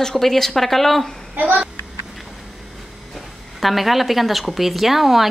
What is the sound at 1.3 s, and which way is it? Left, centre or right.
Speech, right.